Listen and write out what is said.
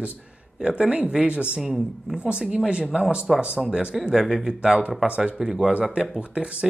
Eu até nem vejo assim, não consegui imaginar uma situação dessa, que a gente deve evitar ultrapassagem perigosa até por terceiros.